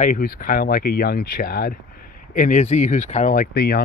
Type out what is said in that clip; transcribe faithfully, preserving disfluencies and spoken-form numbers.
Who's kind of like a young Chad, and Izzy, who's kind of like the young